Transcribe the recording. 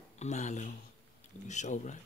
Malo. You sure right.